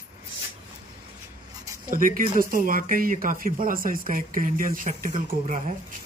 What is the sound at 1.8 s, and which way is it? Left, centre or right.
Speech, right.